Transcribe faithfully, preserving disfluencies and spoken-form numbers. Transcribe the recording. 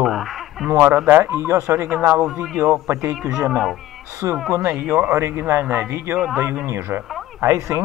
Nuorodą į jos originalų video pateikiu žemiau. Ссылку на ее оригинальное видео даю ниже. I think.